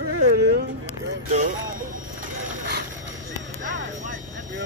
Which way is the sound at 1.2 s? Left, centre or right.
Right.